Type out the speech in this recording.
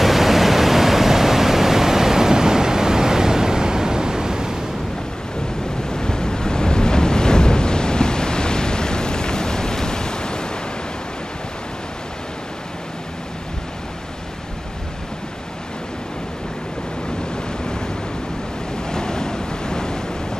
(no speech)